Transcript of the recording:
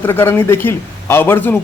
पत्रकारांनी देखील आवर्जून.